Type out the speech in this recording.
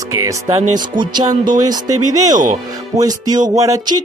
Que están escuchando este video, pues tío Guarachito.